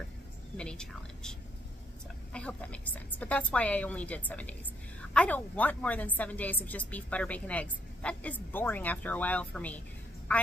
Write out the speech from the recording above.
mini challenge. So I hope that makes sense. But that's why I only did 7 days. I don't want more than 7 days of just beef, butter, bacon, eggs. That is boring after a while for me.